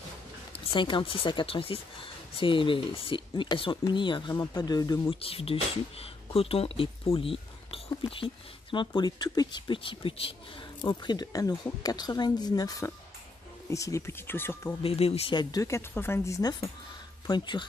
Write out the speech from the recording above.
56 à 86. Elles sont unies, hein, vraiment pas de motif dessus. Coton et poly. Trop petit. C'est vraiment pour les tout petits, petits, petits. Au prix de 1,99 €. Ici, les petites chaussures pour bébé aussi à 2,99 €. Pointure.